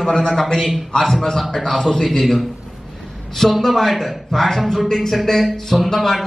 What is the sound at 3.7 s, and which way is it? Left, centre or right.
A man's voice, centre.